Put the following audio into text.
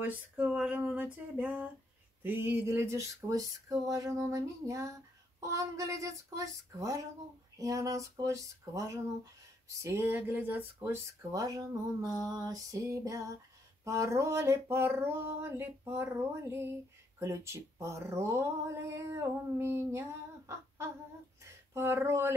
Скважину на тебя, ты глядишь сквозь скважину на меня, он глядит сквозь скважину, и она сквозь скважину, все глядят сквозь скважину на себя. Пароли, пароли, пароли, ключи, пароли у меня. Пароли.